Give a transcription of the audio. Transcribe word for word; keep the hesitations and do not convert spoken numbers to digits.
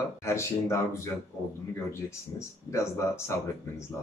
Her şeyin daha güzel olduğunu göreceksiniz. Biraz daha sabretmeniz lazım.